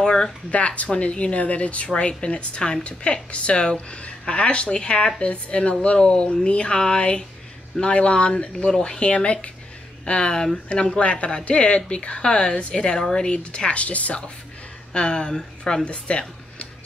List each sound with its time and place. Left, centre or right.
0.0 s a sound: left
0.5 s a woman's voice: left
2.2 s a woman's voice: left
10.0 s speech: left
11.0 s a woman's voice: left
14.9 s speech: left
15.8 s speech: left